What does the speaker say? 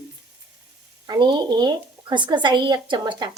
आणि हे खसखस आहे, एक चम्मच टाका.